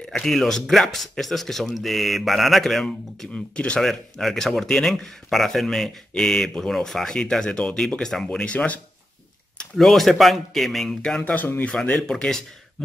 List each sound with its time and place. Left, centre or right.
0.2 s speech: centre
9.6 s speech: centre